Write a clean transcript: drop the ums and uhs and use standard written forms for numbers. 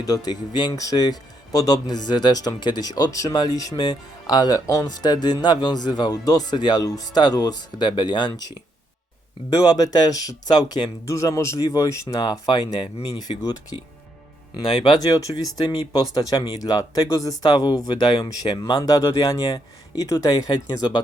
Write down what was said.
Do tych większych. Podobny zresztą kiedyś otrzymaliśmy, ale on wtedy nawiązywał do serialu Star Wars Rebelianci. Byłaby też całkiem duża możliwość na fajne minifigurki. Najbardziej oczywistymi postaciami dla tego zestawu wydają się Mandalorianie i tutaj chętnie zobaczymy.